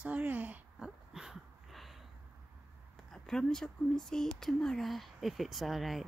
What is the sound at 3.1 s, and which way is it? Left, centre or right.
Speech, centre.